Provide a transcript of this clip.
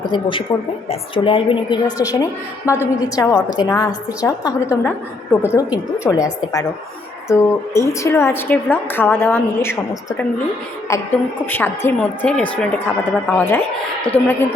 অটোতে বসে পড়বে, ব্যাস চলে আসবে নিউ কুচবিহার স্টেশনে। বা তুমি যদি চাও অটোতে না আসতে চাও তাহলে তোমরা টোটোতেও কিন্তু চলে আসতে পারো। তো এই ছিল আজকের ব্লগ। খাওয়া দাওয়া মিলে সমস্তটা মিলেই একদম খুব সাধ্যের মধ্যে রেস্টুরেন্টে খাওয়া দাওয়া পাওয়া যায়। তো তোমরা কিন্তু।